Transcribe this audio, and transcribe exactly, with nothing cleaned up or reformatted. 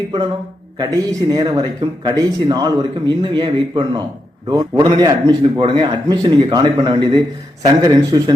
Wait பண்ணணும்? கடைசி நேரம் வரைக்கும், கடைசி நாள் வரைக்கும் இன்னும் ஏன் வெயிட் பண்ணணும்? டோன்ட் உடனடியாக அட்மிஷனுக்கு போடுங்க. அட்மிஷன் நீங்கள் கான்டெக்ட் பண்ண வேண்டியது சங்கர் இன்ஸ்டிடியூஷன்.